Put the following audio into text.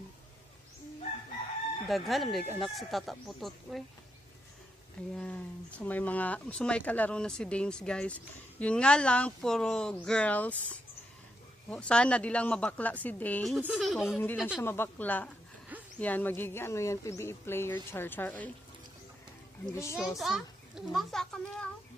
Daghan ang anak si Tata Putot, uy. Ayan. So may kalaro na si Danes, guys. Yun nga lang, puro girls. Sana di lang mabakla si Danes. Kung hindi lang siya mabakla. Yan, magiging ano yan, PBA player, char char, oy. Ambisyosa. Bang sa camera.